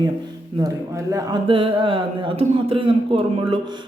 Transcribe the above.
എന്ന് പറയും. അല്ല, അത് മാത്രമേ നമുക്ക് ഓർമ്മയുള്ളൂ.